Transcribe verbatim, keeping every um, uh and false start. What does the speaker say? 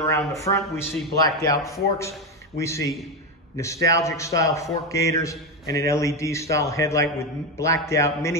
Around the front, we see blacked out forks. We see nostalgic style fork gaiters and an L E D style headlight with blacked out mini.